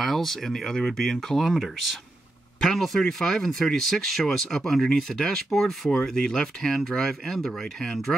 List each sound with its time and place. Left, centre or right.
0.0 s speech: centre
2.6 s speech: centre
6.1 s speech: centre